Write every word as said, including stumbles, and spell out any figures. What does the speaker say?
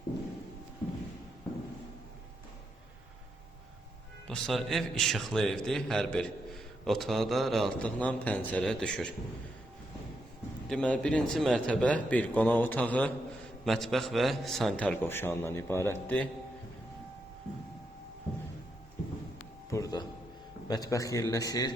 Dostlar, ev işıqlı evdir. Hər bir otağa da rahatlıqla pəncərə düşür. Deməli, birinci mərtəbə bir qonaq otağı, mətbəx və sanitar qovşağından ibarətdir. Burada mətbəx yerləşir.